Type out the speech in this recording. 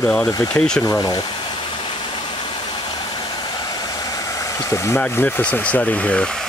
On a vacation rental. Just a magnificent setting here.